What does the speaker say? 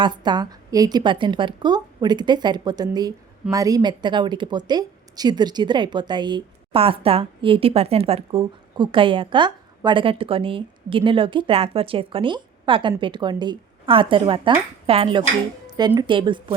Pasta 80% వరకు ఉడికితే సరిపోతుంది. మరీ మెత్తగా ఉడికిపోతే చిదురు చిదురు అయిపోతాయి. పాస్తా 80% వరకు కుక్ అయ్యాక వడగట్టుకొని గిన్నెలోకి ట్రాన్స్ఫర్ చేసుకొని పక్కన పెట్టుకోండి. ఆ తర్వాత ప్యాన్లోకి 2 టేబుల్ స్పూన్.